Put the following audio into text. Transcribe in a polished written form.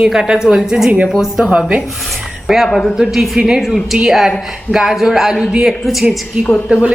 কাটা চলছে, ঝিঙে পোস্ত হবে। আপাতত টিফিনে রুটি আর গাজর আলু দিয়ে একটু ছেঁচকি করতে বলে।